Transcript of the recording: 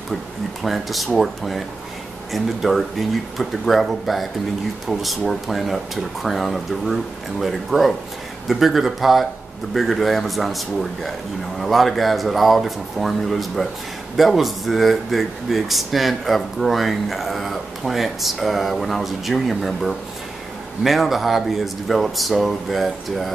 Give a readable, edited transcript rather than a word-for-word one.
You plant the sword plant in the dirt, then you put the gravel back, and then you pull the sword plant up to the crown of the root and let it grow. The bigger the pot, the bigger the Amazon sword got, you know, and a lot of guys had all different formulas, but that was the extent of growing plants when I was a junior member. Now the hobby has developed so that